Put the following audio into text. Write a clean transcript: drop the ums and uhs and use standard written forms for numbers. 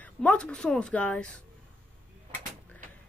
Multiple songs, guys.